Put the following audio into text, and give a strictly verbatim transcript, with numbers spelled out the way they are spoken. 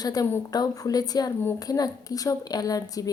সাথে মুখটাও ফুলেছে, আর মুখে না কী সব অ্যালার্জি।